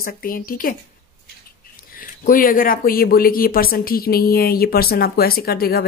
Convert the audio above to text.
सकते हैं, ठीक है। कोई अगर आपको ये बोले कि ये पर्सन ठीक नहीं है, ये पर्सन आपको ऐसे कर देगा,